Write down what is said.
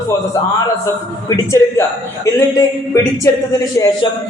Forces RSF പിടിച്ചെടുക്കുക. എന്നിട്ട് പിടിച്ചെടുത്തതിന് ശേഷം